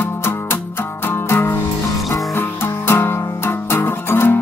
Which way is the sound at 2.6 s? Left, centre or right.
Left.